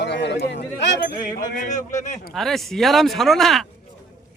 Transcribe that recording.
আরে সিয়ারাম ছাড়ো না।